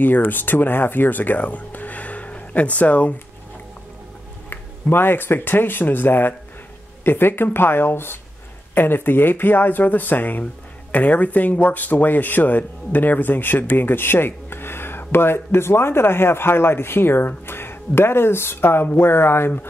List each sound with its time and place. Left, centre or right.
0.0 s speech: left
4.5 s speech: left